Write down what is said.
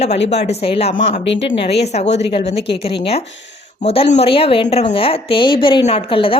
வழிபாடு செய்யலாமா அப்படின்ட்டு நிறைய சகோதரிகள் வந்து கேட்குறீங்க. முதல் முறையாக வேண்டவங்க தேய்பிறை நாட்களில் தான்.